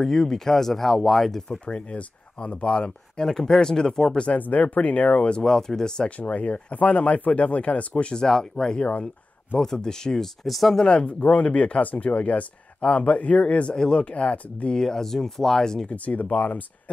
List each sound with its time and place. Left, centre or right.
0.0 s speech: centre
1.7 s speech: left
3.3 s speech: centre
4.4 s speech: left
5.4 s speech: centre
6.0 s speech: left
8.2 s speech: centre
10.4 s speech: centre
10.9 s speech: left
14.8 s speech: centre
15.9 s speech: left